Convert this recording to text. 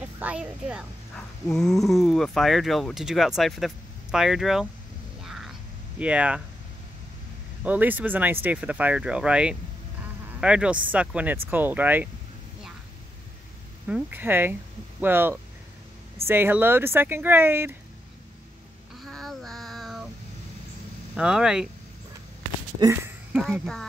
A fire drill. Ooh, a fire drill. Did you go outside for the fire drill? Yeah. Yeah. Well, at least it was a nice day for the fire drill, right? Uh-huh. Fire drills suck when it's cold, right? Yeah. Okay. Well, say hello to second grade. Hello. All right. Bye-bye.